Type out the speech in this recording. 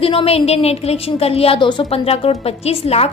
दिनों में Indian net collection कर लिया 215 करोड़ 25 लाख।